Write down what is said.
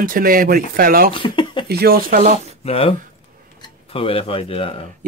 Here, but it fell off. Is yours fell off? No. Probably if I do that now.